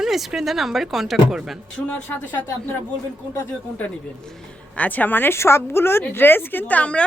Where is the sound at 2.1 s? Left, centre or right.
Left.